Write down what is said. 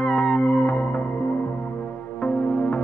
(no speech)